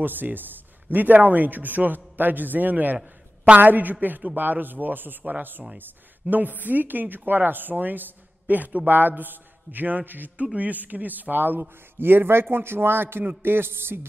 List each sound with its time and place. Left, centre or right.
0.0 s a man's voice: right